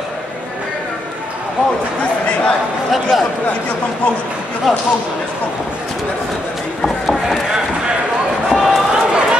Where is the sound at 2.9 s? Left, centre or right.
Centre.